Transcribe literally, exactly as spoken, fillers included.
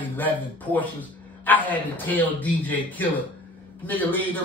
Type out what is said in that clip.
eleven Porsches. I had to tell D J Killer, nigga, leave them.